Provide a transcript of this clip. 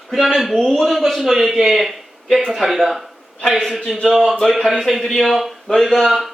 그리하면 모든 것이 너희에게 깨끗하리라. 화 있을진저 너희 바리새인들이여, 너희가